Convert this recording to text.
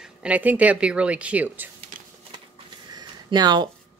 And I think that'd be really cute. Now,